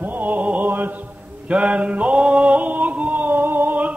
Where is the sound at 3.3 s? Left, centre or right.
Right.